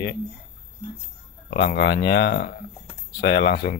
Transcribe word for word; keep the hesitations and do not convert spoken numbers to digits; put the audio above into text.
Langkahnya saya langsung.